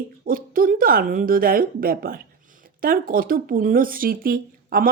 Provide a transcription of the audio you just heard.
অত্যন্ত আনন্দদায়ক ব্যাপার। তার কত পূর্ণ স্মৃতি আমার।